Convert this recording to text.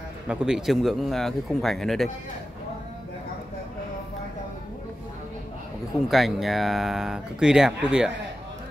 Và quý vị chiêm ngưỡng cái khung cảnh ở nơi đây. Một cái khung cảnh cực kỳ đẹp quý vị ạ.